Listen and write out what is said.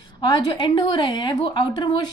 और जो एंड हो रहे हैं वो आउटर मोस्ट।